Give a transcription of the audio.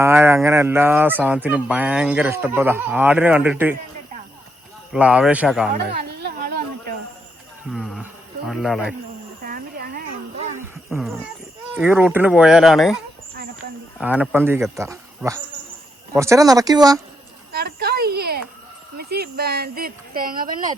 അങ്ങനെ എല്ലാ സാധനത്തിനും ഭയങ്കര ഇഷ്ടപ്പെടാ. ആടിനെ കണ്ടിട്ട് ഉള്ള ആവേശ കാണുന്നത്. നല്ല ആള് വന്നിട്ടോ. നല്ല ആളായി. ഫാമിലി അങ്ങനെ എന്തോ ആണ്. ഈ റൂട്ടിന് പോയാലാണ് ആനപ്പന്തി. ആനപ്പന്തിക്ക് എത്താം. വാ, കുറച്ചേരം നടക്കി വാ. നടക്കാൻ വയ്യേ ഉമ്മച്ചി. ഇത് തേങ്ങ പെണ്ണ്.